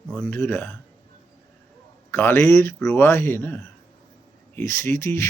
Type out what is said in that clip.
বন্ধুরা, কালের প্রবাহে না এই স্মৃতি।